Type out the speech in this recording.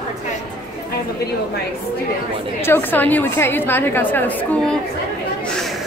I have a video of my students. Joke's on you, we can't use magic outside of school.